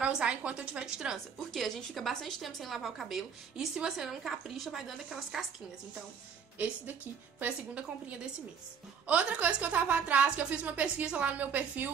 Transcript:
Pra usar enquanto eu tiver de trança. Porque a gente fica bastante tempo sem lavar o cabelo e se você não capricha, vai dando aquelas casquinhas. Então, esse daqui foi a segunda comprinha desse mês. Outra coisa que eu tava atrás, que eu fiz uma pesquisa lá no meu perfil.